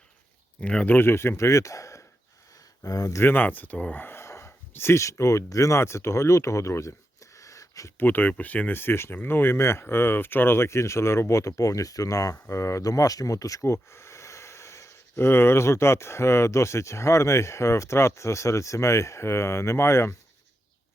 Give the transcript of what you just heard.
Друзі, всім привіт. 12 лютого, друзі. Щось путаю постійно з січнем. Ну і ми вчора закінчили роботу повністю на домашньому точку. Результат досить гарний, втрат серед сімей немає.